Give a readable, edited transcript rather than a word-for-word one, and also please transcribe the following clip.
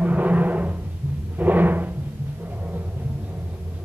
(no speech)